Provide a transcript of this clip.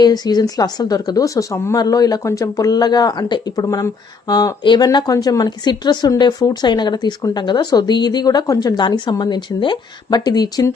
సీజన్స్లో అస్సలు దొరకదు. సో సమ్మర్లో ఇలా కొంచెం పుల్లగా, అంటే ఇప్పుడు మనం ఏమన్నా కొంచెం మనకి సిట్రస్ ఉండే ఫ్రూట్స్ అయినా కూడా తీసుకుంటాం కదా. సో ఇది కూడా కొంచెం దానికి సంబంధించిందే. బట్ ఇది.